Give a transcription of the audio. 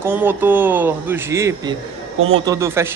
Com o motor do Jeep, com o motor do Fast.